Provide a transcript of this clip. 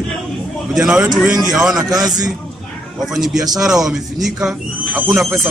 Vijana wetu wengi hawana kazi, wafanyabiashara wamefinyika, hakuna pesa.